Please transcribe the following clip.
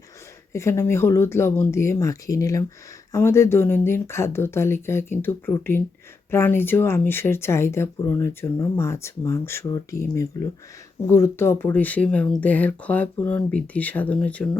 এখানে আমি হলুদ লবণ দিয়ে মাখিয়ে নিলাম। আমাদের দৈনন্দিন খাদ্য তালিকায় কিন্তু প্রোটিন, প্রাণীজ আমিষের চাহিদা পূরণের জন্য মাছ, মাংস, ডিম এগুলো গুরুত্ব অপরিসীম এবং দেহের ক্ষয়পূরণ বৃদ্ধি সাধনের জন্য।